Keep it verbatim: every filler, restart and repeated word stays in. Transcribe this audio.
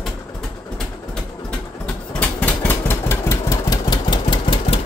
(no speech)